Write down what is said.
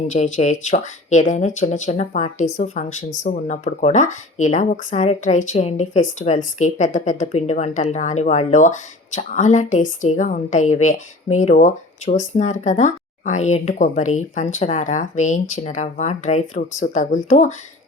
Enjoy చేయొచ్చు. ఏదైనా చిన్న చిన్న పార్టీసు, ఫంక్షన్స్ ఉన్నప్పుడు కూడా ఇలా ఒకసారి ట్రై చేయండి. ఫెస్టివల్స్కి పెద్ద పెద్ద పిండి వంటలు రాని వాళ్ళు చాలా టేస్టీగా ఉంటాయి ఇవే. మీరు చూస్తున్నారు కదా, ఆ ఎండు కొబ్బరి, పంచదార, వేయించిన రవ్వ, డ్రై ఫ్రూట్స్ తగులుతూ.